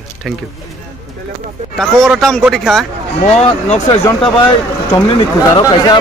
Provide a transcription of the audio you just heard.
Thank you. Takhuk oro tam goti kha? Mo noksa jonta bai chomni ni khujaro kaisa.